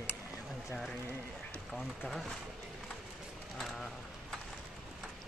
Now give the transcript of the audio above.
Mencari counter.